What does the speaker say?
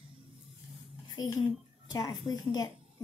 If we can, Jack, if we can get.